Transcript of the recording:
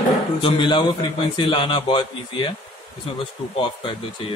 जो मिला हुआ फ्रीक्वेंसी लाना बहुत इजी है, इसमें बस 2 को ऑफ कर दो चाहिए।